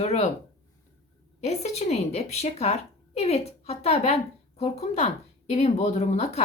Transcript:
E seçeneğinde Pişekar, evet hatta ben korkumdan evin bodrumuna